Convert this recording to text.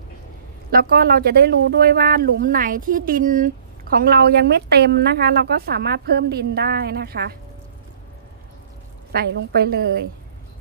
แล้วก็เราจะได้รู้ด้วยว่าหลุมไหนที่ดินของเรายังไม่เต็มนะคะ เราก็สามารถเพิ่มดินได้นะคะ ใส่ลงไปเลย